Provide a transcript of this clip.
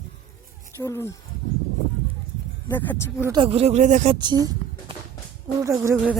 চলুন দেখাচ্ছি, পুরোটা ঘুরে ঘুরে দেখাচ্ছি, পুরোটা ঘুরে ঘুরে।